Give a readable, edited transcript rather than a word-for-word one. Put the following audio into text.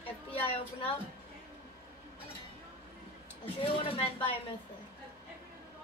FBI, open up. I'll show you what I meant by a mythic.